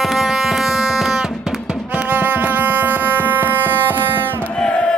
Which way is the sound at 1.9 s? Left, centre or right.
Right.